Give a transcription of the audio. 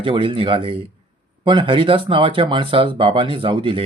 वडील निघाले, पण हरिदास नावाच्या माणसास बाबांनी जाऊ दिले.